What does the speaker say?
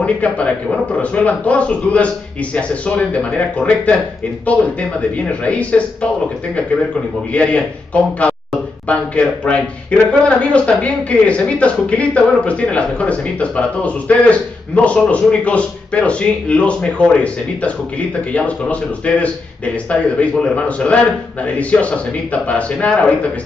Para que, bueno, pues resuelvan todas sus dudas y se asesoren de manera correcta en todo el tema de bienes raíces, todo lo que tenga que ver con inmobiliaria, con Banker Prime. Y recuerden, amigos, también que Semitas Juquilita, bueno, pues tiene las mejores semitas para todos ustedes. No son los únicos, pero sí los mejores. Semitas Juquilita, que ya los conocen ustedes del Estadio de Béisbol Hermano Cerdán. Una deliciosa semita para cenar, ahorita que